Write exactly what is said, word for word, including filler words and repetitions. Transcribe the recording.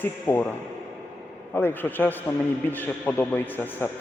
Ціппора. Але, якщо чесно, мені більше подобається.